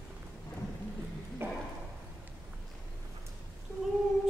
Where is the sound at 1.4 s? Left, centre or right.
Right.